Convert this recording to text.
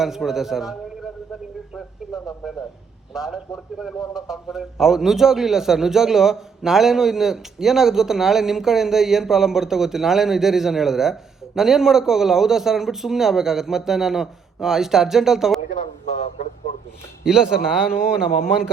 ಅನಿಸ್ಬಿಡುತ್ತೆ sir. ನಾವ್ ಹೇಳಿರೋದ್ರಿಂದ ನಿಮ್ಗೆ trust ಇಲ್ಲ ನಮ್ಮ ಮೇಲೆ. ನಾಳೆ ಕೊಡ್ತೀರೋ ಇಲ್ವೋ ಅನ್ನೋ ಕಾನ್ಫಿಡೆನ್ಸ್. ಹೌದು, ನಿಜವಾಗ್ಲೂ ಇಲ್ಲ ಸರ್, ನಿಜವಾಗ್ಲೂ. ನಾಳೆನೂ ಇನ್ನು ಏನಾಗುತ್ತೆ ಗೊತ್ತಾ? ನಾಳೆ ನಿಮ್ಮ ಕಡೆಯಿಂದ ಏನು ಪ್ರಾಬ್ಲಮ್ ಬರುತ್ತೋ ಗೊತ್ತಿಲ್ಲ. ನಾಳೆನೂ ಇದೇ ರೀಸನ್ ಹೇಳಿದ್ರೆ ನಾನು ಏನು ಮಾಡೋಕ್ಕೂ ಹೋಗಲ್ಲ. ಹೌದಾ ಸರ್ ಅಂದ್ಬಿಟ್ಟು ಸುಮ್ಮನೆ ಆಗ್ಬೇಕಾಗತ್ತೆ. ಮತ್ತು ನಾನು ಇಷ್ಟು ಅರ್ಜೆಂಟಲ್ಲಿ ತಗೊ ಅದಕ್ಕೆ ನಾನು ಕಳಿಸ್ಕೊಡ್ತೀನಿ. ಇಲ್ಲ ಸರ್, ನಾನು ನಮ್ಮ ಅಮ್ಮನ.